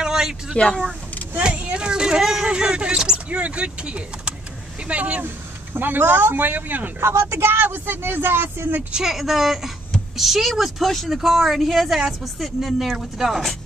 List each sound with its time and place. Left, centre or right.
0.0 s speech: centre
1.4 s speech: right
5.2 s speech: right
7.0 s speech: right
8.9 s speech: centre